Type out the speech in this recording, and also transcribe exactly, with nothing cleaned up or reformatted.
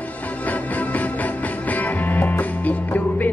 Ich glaub.